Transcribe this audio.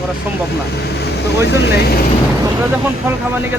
করা সম্ভব না। তো ওই জন্যেই তোমরা যখন ফল খাবার নিয়ে।